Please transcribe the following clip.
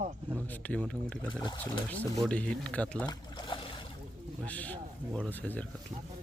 মাছটি মোটামুটি কাছাকাছি চলে আসছে। বডি হিট কাতলা, বেশ বড় সাইজের কাতলা।